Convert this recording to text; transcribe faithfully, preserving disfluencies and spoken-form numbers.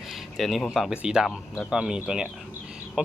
แต่นี้ผมสั่งเป็นสีดำแล้วก็มีตัวเนี้ยผม